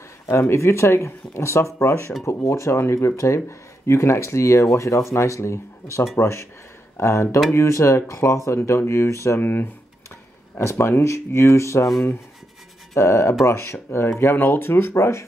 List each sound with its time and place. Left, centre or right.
0.3 s speech: left
2.2 s speech: left
3.2 s speech: left
6.1 s speech: left
9.4 s speech: left
10.6 s speech: left
12.9 s speech: left
13.5 s speech: left
14.3 s speech: left